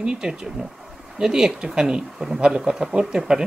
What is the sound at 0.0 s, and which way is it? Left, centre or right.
Speech, centre.